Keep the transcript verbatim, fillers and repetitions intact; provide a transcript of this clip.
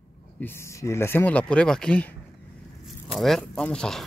Y si le hacemos la prueba aquí, a ver, vamos a